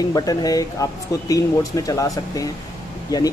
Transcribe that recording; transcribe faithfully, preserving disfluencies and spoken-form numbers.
Button है एक, आप इसको तीन मोड्स में चला सकते हैं, यानी।